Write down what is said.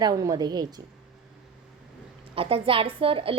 राऊंडमध्ये घ्यायची. आता जाडसर.